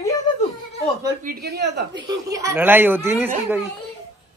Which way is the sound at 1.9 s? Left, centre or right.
Centre.